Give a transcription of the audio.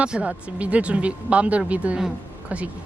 앞에 나왔지. 믿을 준비, 마음대로 믿을 거시기.